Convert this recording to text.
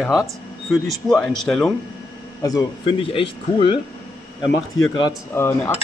Hat für die Spureinstellung. Also finde ich echt cool. Er macht hier gerade eine